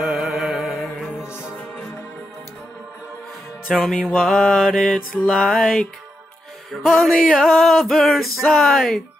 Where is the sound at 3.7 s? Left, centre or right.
Centre.